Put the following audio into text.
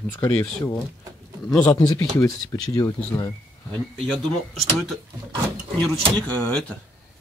Ну, скорее всего. Но зад не запихивается теперь, что делать, не знаю. Я думал, что это не ручник, а это.